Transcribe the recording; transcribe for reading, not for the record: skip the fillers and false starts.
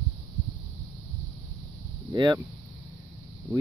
Yep.